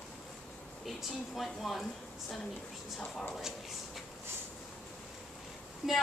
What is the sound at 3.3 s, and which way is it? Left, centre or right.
Speech, centre.